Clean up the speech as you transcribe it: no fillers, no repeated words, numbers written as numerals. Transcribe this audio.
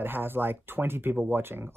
That has like 20 people watching.